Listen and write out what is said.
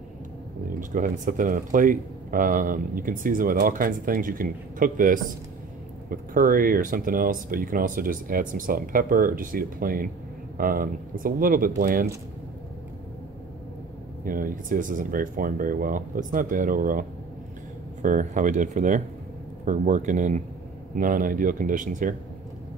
And then you just go ahead and set that on a plate. You can season it with all kinds of things. You can cook this with curry or something else, but you can also just add some salt and pepper or just eat it plain. It's a little bit bland. You can see this isn't very formed very well, but it's not bad overall for how we did for there. We're working in non-ideal conditions here.